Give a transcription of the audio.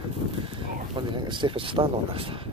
What do you think the safest stand on this?